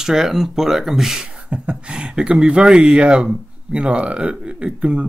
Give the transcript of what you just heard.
Frustrating, but it can be very, you know, it can